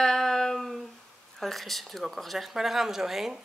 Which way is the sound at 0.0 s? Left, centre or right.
Centre.